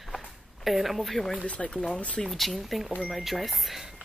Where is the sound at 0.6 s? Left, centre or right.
Centre.